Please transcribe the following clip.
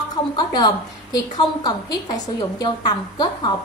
Không có đờm thì không cần thiết phải sử dụng dâu tằm kết hợp.